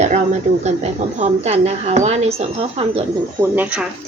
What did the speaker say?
ดี๋ยวเรามาดูกันไปพร้อม ๆ กันนะคะ ว่าในส่วนข้อความด่วนถึงคุณนะคะ